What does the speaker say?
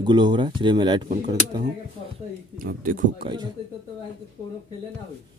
Glow हो रहा है। चलिए मैं लाइट बंद कर देता हूँ। अब देखो गाइस।